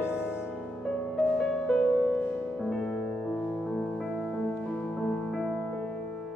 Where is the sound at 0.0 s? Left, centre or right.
Left.